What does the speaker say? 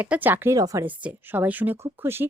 একটা চাকরির অফার এসছে। সবাই শুনে খুব খুশি।